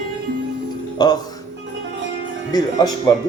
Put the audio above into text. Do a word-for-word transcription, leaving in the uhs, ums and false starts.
Ah, bir aşk vardı.